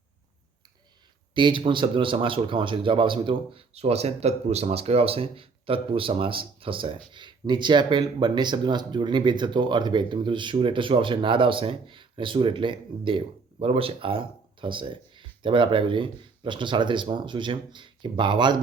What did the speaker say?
તેજપુંજ શબ્દનો સમાસ ઓળખાવાનો છે. જવાબ આવશે મિત્રો, શું આવશે? તત્પુરુષ સમાસ. કયો આવશે? તત્પુરુષ સમાસ થશે. નીચે આપેલ બંને શબ્દોના જોડણી ભેદ થતો અર્થભેદ. તો મિત્રો, સુર એટલે શું આવશે? નાદ આવશે અને સુર એટલે દેવ. બરોબર છે, આ થશે. ત્યારબાદ આપણે આગળ જોઈએ પ્રશ્ન 37માં શું છે કે ભાવાર્થ.